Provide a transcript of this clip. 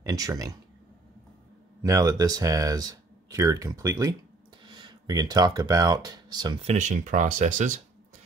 and trimming. Now that this has cured completely, we can talk about some finishing processes.